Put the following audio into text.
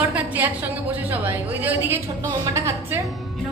খাচ্ছি একসঙ্গে বসে সবাই। ওই যে ওইদিকে ছোট্ট মামাটা খাচ্ছে।